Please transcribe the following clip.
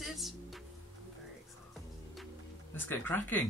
I'm very excited. Let's get cracking.